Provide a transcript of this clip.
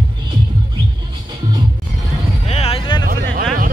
5,000.